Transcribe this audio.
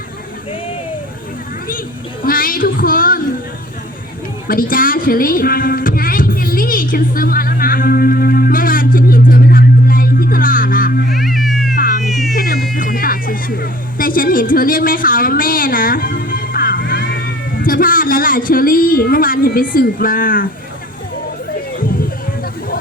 ไงทุกคน สวัสดีจ้าเชอรี่ ไงเคลลี่ ฉันซื้อมาแล้วนะ เมื่อวานฉันเห็นเธอไปทำอะไรที่ตลาดอ่ะ เปล่านี่ฉันแค่เดินไปซื้อของที่ตลาดเฉย แต่ฉันเห็นเธอเรียกแม่ค้าว่าแม่นะ ๆเปล่านะ เธอพลาดแล้วล่ะเชอรี่ เมื่อวานเห็นไปสืบมา